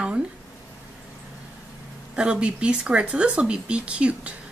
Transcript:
That'll be b squared, so this will be b cubed.